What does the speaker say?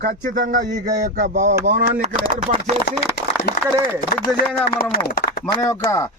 ఖచ్చితంగా ఈ యొక్క భవనాన్ని ఇక్కడ ఏర్పాటు చేసి ఇక్కడే దిగ్విజయంగా మనము మన యొక్క